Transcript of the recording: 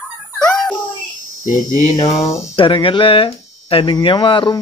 ചേച്ചി നോ. അനങ്ങല്ലേ, അനങ്ങിയ മാറും.